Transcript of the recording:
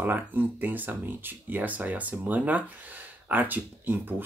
Falar intensamente. E essa é a semana Arte Impulso.